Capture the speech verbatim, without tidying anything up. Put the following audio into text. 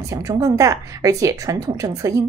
象中更大，而且传统政策应。